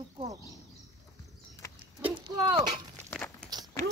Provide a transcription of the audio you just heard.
रुको रुको।